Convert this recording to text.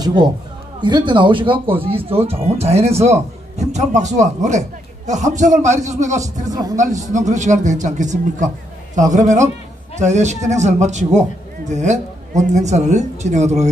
시고 이럴 때 나오셔갖고 이 좋은 자연에서 힘찬 박수와 노래, 함성을 많이 주시면 스트레스를 확 날릴 수 있는 그런 시간이 되지 않겠습니까? 자, 그러면은 자, 이제 식전 행사를 마치고 이제 본 행사를 진행하도록.